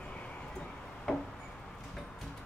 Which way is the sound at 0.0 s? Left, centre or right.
Left.